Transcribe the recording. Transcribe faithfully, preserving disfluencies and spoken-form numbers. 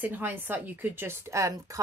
In hindsight, you could just um, cut.